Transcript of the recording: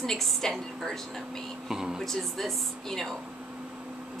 An extended version of me, which is this, you know,